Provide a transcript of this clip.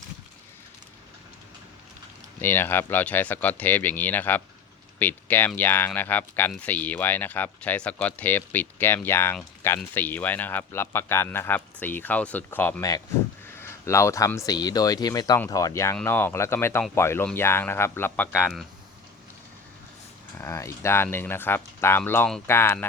นี่นะครับเราใช้สกอตเทปอย่างนี้นะครับ ปิดแก้มยางนะครับ กันสีไว้นะครับ ใช้สกอตเทปปิดแก้มยางกันสีไว้นะครับ รับประกันนะครับ สีเข้าสุดขอบแม็ก เราทำสีโดยที่ไม่ต้องถอดยางนอก แล้วก็ไม่ต้องปล่อยลมยางนะครับ รับประกัน อีกด้านหนึ่งนะครับ ตามร่องก้านนะ